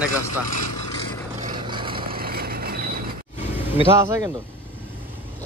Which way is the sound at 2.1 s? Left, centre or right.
Right.